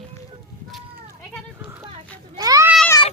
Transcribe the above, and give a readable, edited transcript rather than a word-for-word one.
এখানে।